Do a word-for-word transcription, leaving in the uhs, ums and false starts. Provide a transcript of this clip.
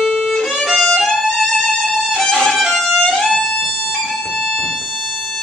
(no speech)